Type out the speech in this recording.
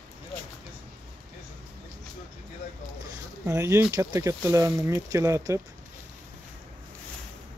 Mana eng katta-kattalarini metkalatib.